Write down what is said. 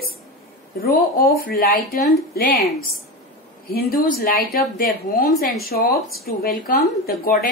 Row of lightened lamps. Hindus light up their homes and shops to welcome the goddess.